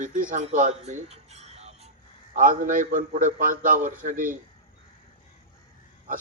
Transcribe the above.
भीती सांगतो आज मी, आज नाही पण पुढे 5-10 वर्षांनी.